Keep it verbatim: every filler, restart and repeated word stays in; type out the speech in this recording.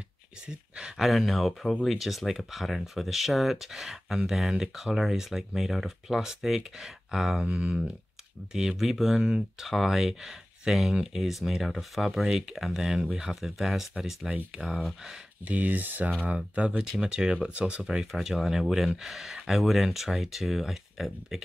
Is it? I don't know, probably just like a pattern for the shirt. And then the collar is like made out of plastic. Um, the ribbon tie thing is made out of fabric, and then we have the vest that is like uh, this uh, velvety material, but it's also very fragile, and I wouldn't, I wouldn't try to, I uh,